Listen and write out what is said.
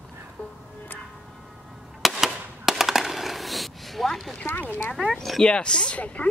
Want to try another? Yes.